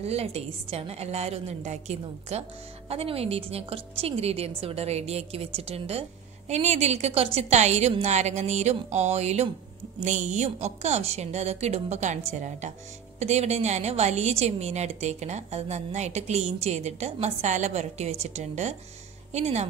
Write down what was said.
നല്ല ടേസ്റ്റാണ്. എല്ലാവരും ഒന്ന് ഉണ്ടാക്കി നോക്കുക. അതിന് വേണ്ടിയിട്ട് ഞാൻ കുറച്ച് ഇൻഗ്രീഡിയൻസ് ഇവിടെ റെഡിയാക്കി വെച്ചിട്ടുണ്ട്. ഇനി ഇതിലേക്ക് കുറച്ച് തൈരും നാരങ്ങനീരും ഓയിലും നെയ്യും ഒക്കെ ആവശ്യമുണ്ട്. അതൊക്കെ ഇടുമ്പോൾ കാണിച്ചു തരാം കേട്ടോ. ഇപ്പോൾ ഇവിടെ ഞാൻ വലിയ ചെമ്മീൻ എടുത്തേക്കണ്. അത് നന്നായിട്ട് ക്ലീൻ ചെയ്തിട്ട് മസാല പുരട്ടി വെച്ചിട്ടുണ്ട്. ഇനി